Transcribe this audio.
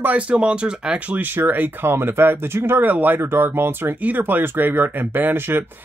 Bystial monsters actually share a common effect that you can target a light or dark monster in either player's graveyard and banish it.